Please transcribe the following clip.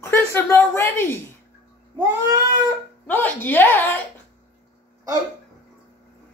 Chris, I'm not ready. What? Not yet.